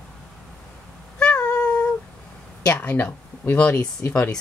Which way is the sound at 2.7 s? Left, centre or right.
Left.